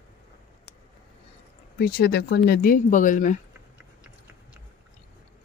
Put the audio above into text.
पीछे देखो नदी बगल में।